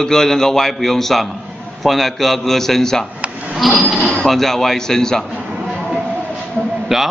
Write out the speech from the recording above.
哥那个 y 不用算嘛，放在哥哥身上，放在 y 身上，然后。